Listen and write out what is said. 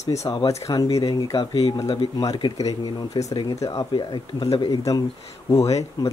इसमें शाहबाज खान भी रहेंगे, काफ़ी मतलब मार्केट के रहेंगे, नॉन फेस रहेंगे, तो आप मतलब एकदम वो है।